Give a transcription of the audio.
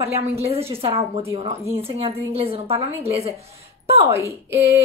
Parliamo inglese ci sarà un motivo, no? Gli insegnanti di inglese non parlano inglese. Poi,